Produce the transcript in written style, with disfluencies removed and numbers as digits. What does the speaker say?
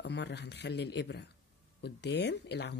مرة هنخلي الإبرة قدام العمود.